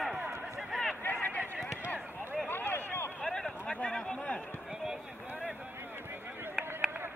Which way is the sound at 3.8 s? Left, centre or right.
Centre.